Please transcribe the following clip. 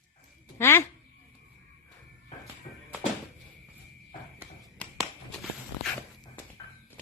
ฮะ